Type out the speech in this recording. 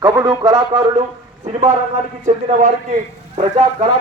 కవులు, కళాకారులు, సినిమా రంగానికి చెందిన వారికి ప్రజా కళా.